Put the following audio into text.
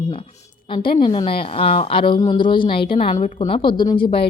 అంటే నేను ఆ రోజు ముందు రోజు నైటే నానబెట్టుకున్నా. పొద్దునుంచి బయట.